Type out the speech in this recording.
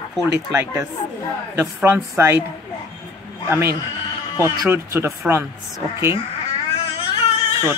Pull it like this. The front side, I mean, protrude to the front, okay? So.